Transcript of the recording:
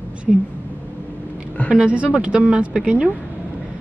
Sí. Bueno, sí es un poquito más pequeño.